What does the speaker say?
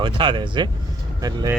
વધારે છે એટલે.